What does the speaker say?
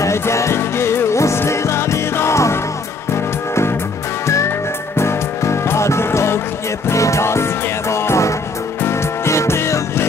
Деньги ушли на вино, а друг не принес его, и ты.